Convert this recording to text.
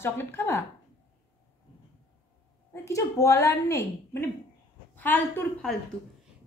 Chocolate খাবা? কিছু বলার নেই, মানে ফালতুর ফালতু।